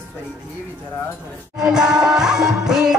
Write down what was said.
देवी जराजर।